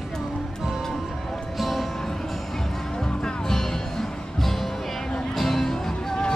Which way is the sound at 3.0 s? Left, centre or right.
Centre.